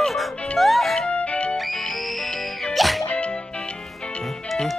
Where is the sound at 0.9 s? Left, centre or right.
Left.